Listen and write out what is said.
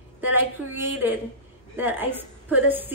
That I created, that I put a